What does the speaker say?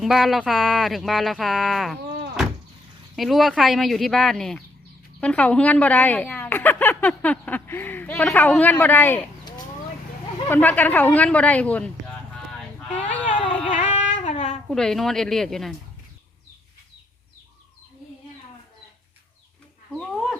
ถึงบ้านแล้วค่ะ ถึงบ้านแล้วค่ะ ไม่รู้ว่าใครมาอยู่ที่บ้านนี่เพิ่นเข่าเฮือนบ่ได้ เพิ่นเข่าเฮือนบ่ได้เพิ่นพักกันเข่าเฮือนบ่ได้พุ่น อะไรคะ ผู้ใดนอนเอเลียดอยู่นั่น โอ้ย